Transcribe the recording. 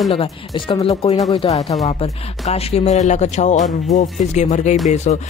लगा, इसका मतलब कोई ना कोई तो आया था वहाँ पर। काश कि मेरा लक अच्छा हो और वो फिश गेमर का ही बेस हो।